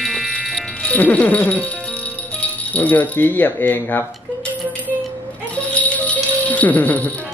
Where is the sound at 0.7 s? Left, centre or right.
Centre.